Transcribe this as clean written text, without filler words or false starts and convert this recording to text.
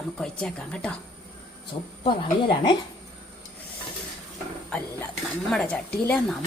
നമുക്ക് ഒഴിച്ചേക്കാം കേട്ടോ. സൂപ്പർ അവിയലാണേ. അല്ല, നമ്മുടെ ചട്ടിയിലെ.